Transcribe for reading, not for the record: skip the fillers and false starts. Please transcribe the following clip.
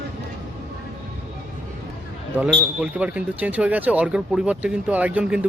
দলের গোলকিপার কিন্তু চেঞ্জ হয়ে গেছে, অর্ঘ্যর পরিবর্তে কিন্তু আরেকজন কিন্তু।